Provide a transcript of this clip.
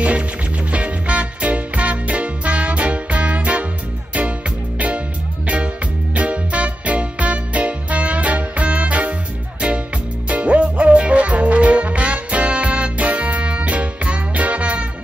Whoa, oh, oh, oh.